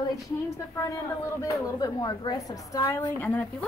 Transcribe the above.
They changed the front end a little bit more aggressive styling, and then if you look